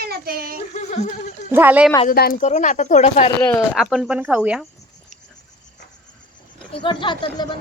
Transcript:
झालंय माझं दान करून. आता थोडंफार आपण पण खाऊया. इकडच्या हातातले पण.